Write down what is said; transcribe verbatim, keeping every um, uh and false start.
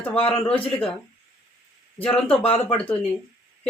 గత వారం రోజులుగా జ్వరంతో బాధపడుతూనే.